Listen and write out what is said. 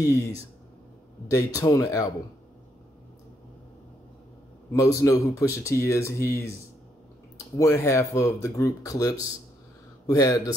T's Daytona album. Most know who Pusha T is. He's one half of the group Clipse, who had the